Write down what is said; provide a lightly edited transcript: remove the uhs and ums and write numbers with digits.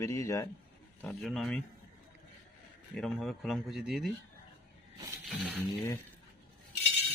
বেরিয়ে যায়, তার জন্য আমি এরমভাবে খোলামকুচি দিয়ে দিই, দিয়ে।